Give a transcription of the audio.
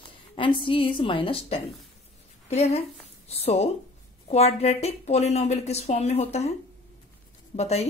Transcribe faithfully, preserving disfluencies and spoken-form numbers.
and c is minus ten. Clear है? सो quadratic polynomial किस form में होता है बताइए?